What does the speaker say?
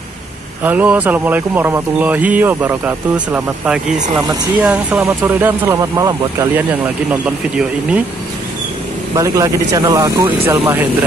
Halo, assalamualaikum warahmatullahi wabarakatuh. Selamat pagi, selamat siang, selamat sore, dan selamat malam buat kalian yang lagi nonton video ini. Balik lagi di channel aku, Ikhzal Mahendra.